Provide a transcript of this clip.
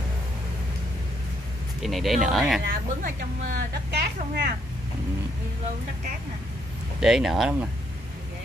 Cây này để nở nha. Là bứng ở trong đất cát không ha? Ừ. Lô đất cát nè. Để nở lắm nè.